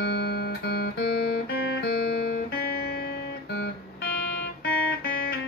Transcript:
(no speech)